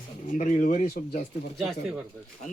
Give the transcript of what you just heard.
ಅಂದ್ರೆ ಇಳುವರಿ ಸ್ವಲ್ಪ ಜಾಸ್ತಿ ಬರ್ತದೆ. ಜಾಸ್ತಿ ಬರ್ತದೆ.